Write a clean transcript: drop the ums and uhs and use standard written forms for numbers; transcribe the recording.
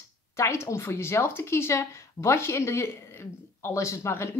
Tijd om voor jezelf te kiezen wat je in de, al is het maar een